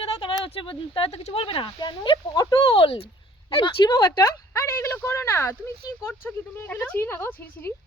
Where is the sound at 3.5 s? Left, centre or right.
Left.